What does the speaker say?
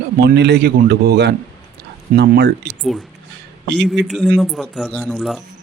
മുന്നിലേക്ക് കൊണ്ടുപോകാൻ നമ്മൾ ഇപ്പോൾ ഈ വീട്ടിൽ നിന്ന് പുറത്താകാനുള്ള.